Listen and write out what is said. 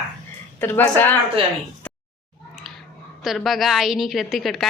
तर बघा. मसाला काढतोय आम्ही. तर बघा, आईने इकडे तिखट.